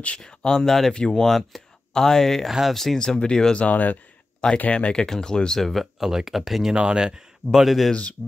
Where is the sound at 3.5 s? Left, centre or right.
Left.